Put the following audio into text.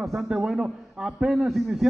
Bastante bueno, apenas iniciando.